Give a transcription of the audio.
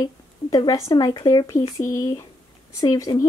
The rest of my clear PC sleeves in here.